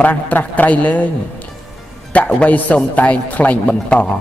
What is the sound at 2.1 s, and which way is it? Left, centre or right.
A man's voice, left.